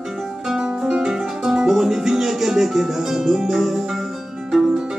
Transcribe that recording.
Mɔgɔninfin ɲɛ kɛlɛ kɛla don bɛɛ.